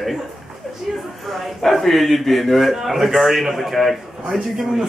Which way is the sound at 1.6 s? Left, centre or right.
Centre.